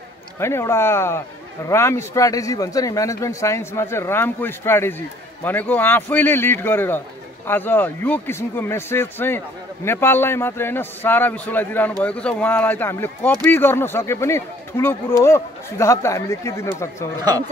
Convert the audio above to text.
होइन, एउटा राम स्ट्राटेजी भन्छ नि म्यानेजमेन्ट साइन्समा चाहिँ, रामको स्ट्राटेजी भनेको आफैले लिड गरेर आज यो किसिमको मेसेज चाहिँ नेपाललाई मात्रै होइन, सारा विश्वलाई दिइरहनु भएको छ। उहाँलाई त हामीले कपी गर्न सके पनि ठुलो कुरो हो, सुझाव त हामीले के दिन सक्छौँ।